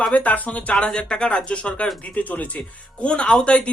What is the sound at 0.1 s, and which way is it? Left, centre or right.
Speech, left.